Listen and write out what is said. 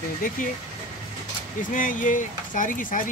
हैं। देखिए इसमें ये सारी की सारी।